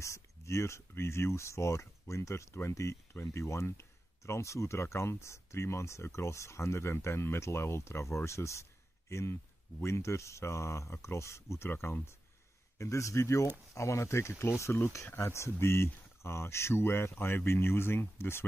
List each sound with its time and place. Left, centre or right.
0.0 s speech: left
12.7 s a man's voice: left